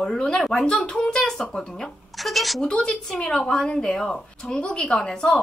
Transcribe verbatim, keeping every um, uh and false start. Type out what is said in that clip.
언론을 완전 통제했었거든요. 크게 보도지침이라고 하는데요. 정부기관에서